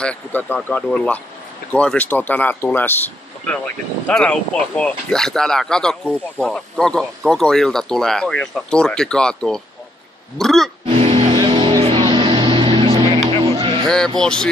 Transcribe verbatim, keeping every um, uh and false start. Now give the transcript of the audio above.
Hehkutetaan kaduilla. Koivisto on tänään tules. Todellakin. Tänään uppoo koko. Tänään, kato kun uppoo. Koko, koko ilta tulee. Koko ilta tulee. Turkki kaatuu. Brr. Hevosia.